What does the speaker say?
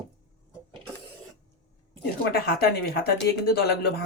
এরকম একটা হাতা নেবে, হাতা দিয়ে কিন্তু দলাগুলো।